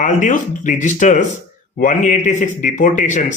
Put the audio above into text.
Maldives registers 186 deportations.